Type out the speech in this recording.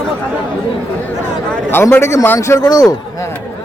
আলম ভাই, এটা কি মাংসের গরু? হ্যাঁ।